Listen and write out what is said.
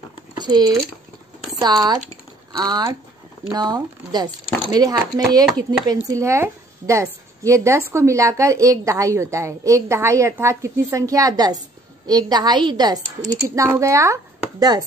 6, 7, 8, 9, 10। मेरे हाथ में ये कितनी पेंसिल है? 10। ये 10 को मिलाकर एक दहाई होता है। एक दहाई अर्थात कितनी संख्या? 10। एक दहाई 10। ये कितना हो गया? 10।